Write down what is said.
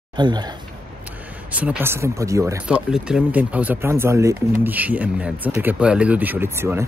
Allora, sono passate un po' di ore. Sto letteralmente in pausa pranzo alle 11:30, perché poi alle 12 ho lezione.